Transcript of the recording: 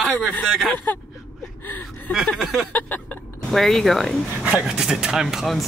With the guy. Where are you going? I go to the tampons.